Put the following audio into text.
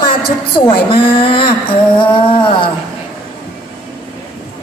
มาชุดสวยมาก เออ